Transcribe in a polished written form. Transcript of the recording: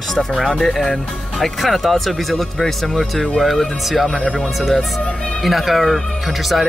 Stuff around it, and I kind of thought so because it looked very similar to where I lived in Tsuyama, and everyone said that's Inaka or countryside.